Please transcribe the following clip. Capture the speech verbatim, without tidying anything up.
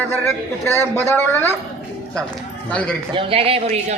जर कुत्र्या बदाडवलं ना, चाल चाल घरी चाल. घेऊन जाय काय बरोबर.